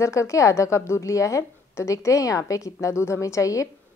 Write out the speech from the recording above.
करके आधा कप दूध लिया है। तो देखते हैं यहाँ पे कितना दूध हमें चाहिए।